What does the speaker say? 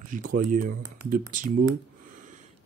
J'y croyais, hein. Deux petits mots.